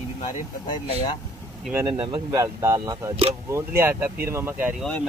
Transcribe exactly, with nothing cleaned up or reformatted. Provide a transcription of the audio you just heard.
बीमारी पता ही लगा कि मैंने नमक डालना था। जब गूंद लिया आटा फिर मम्मा कह रही ओए।